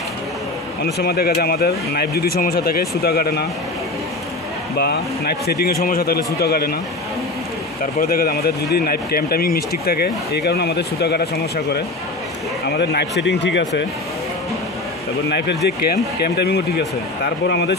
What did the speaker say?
অনেক সময় দেখা যায় আমাদের নাইফ যদি সমস্যা থাকে সুতা কাটে না, বা নাইফ সেটিংয়ের সমস্যা থাকলে সুতা কাটে না। তারপরে দেখা যায় আমাদের যদি নাইফ ক্যাম টাইমিং মিস্টেক থাকে, এই কারণে আমাদের সুতা কাটার সমস্যা করে। আমাদের নাইফ সেটিং ঠিক আছে, তারপর নাইফের যে ক্যাম টাইমিংও ঠিক আছে, তারপর আমাদের।